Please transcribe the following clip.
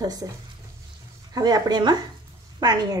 થશે. હવે આપણે એમાં પાણી એડ.